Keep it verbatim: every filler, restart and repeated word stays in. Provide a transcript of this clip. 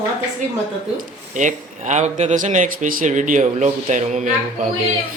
હા, તસવીરમાં હતું. એક આ વખતે તો છે ને એક special video vlog ઉતાર્યો મમ્મી પપ્પા બે.